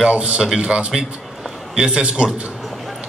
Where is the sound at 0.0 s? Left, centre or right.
Right.